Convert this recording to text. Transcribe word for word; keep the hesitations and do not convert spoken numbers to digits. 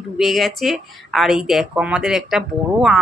ডুবে গেছে। আর এই দেখো আমাদের একটা বড়।